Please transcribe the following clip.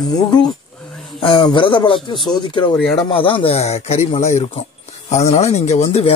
முழு விரத பலத்தையும் சோதிக்கிற ஒரு இடமா தான் அந்த கரிமலை இருக்கும். அதனால நீங்கள் வந்து.